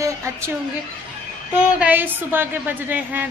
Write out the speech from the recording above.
अच्छे होंगे। तो गाइस सुबह के बज रहे हैं।